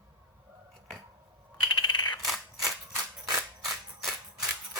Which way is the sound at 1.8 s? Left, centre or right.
Left.